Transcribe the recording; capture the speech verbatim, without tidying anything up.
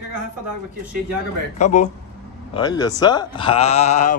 A garrafa d'água aqui, cheia de água aberta. Acabou. Olha só. Ah,